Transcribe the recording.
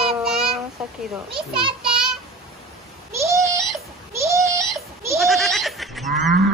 Sa kilo.